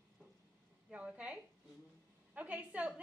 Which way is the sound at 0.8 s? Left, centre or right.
Centre.